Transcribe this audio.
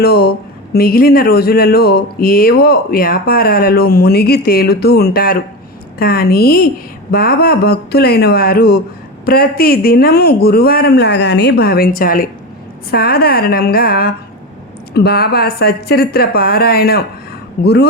మిగిలిన రోజులలో ఏవో వ్యాపారాలలో మునిగి తేలుతూ ఉంటారు. కానీ బాబా భక్తులైన వారు ప్రతి దినము గురువారం లాగానే భావించాలి. సాధారణంగా బాబా సచ్చరిత్ర పారాయణం గురు.